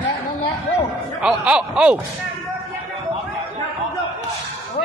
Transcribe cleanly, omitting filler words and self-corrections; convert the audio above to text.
เอาเอาเอา